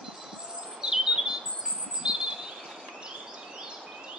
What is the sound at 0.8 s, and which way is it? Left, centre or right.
Bird, centre.